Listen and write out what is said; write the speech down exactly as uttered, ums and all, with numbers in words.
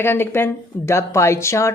এখানে লিখবেন the pie chart.